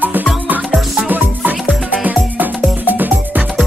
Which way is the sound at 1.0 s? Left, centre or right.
Right.